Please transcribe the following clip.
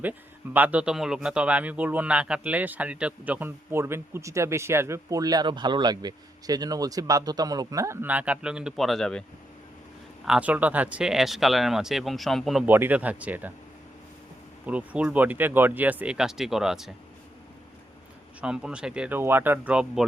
বাধ্যতামূলক না, তবে আমি বলবো না কাটলে শাড়িটা যখন পরবেন কুচিটা বেশি আসবে, পরলে আরও ভালো লাগবে, সেই জন্য বলছি বাধ্যতামূলক না, না কাটলেও কিন্তু পরা যাবে। আঁচলটা থাকছে অ্যাশ কালারের মাঝে এবং সম্পূর্ণ বডিতে থাকছে এটা, পুরো ফুল বডিতে গর্জিয়াস এই কাজটি করা আছে সম্পূর্ণ শাড়িতে। এটা ওয়াটার ড্রপ বলে।